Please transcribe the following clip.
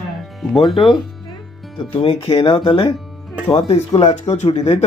বল্টু, তো তুমি খেয়ে নাও তাহলে। তোমার তো স্কুল আজকেও ছুটি, তাই তো?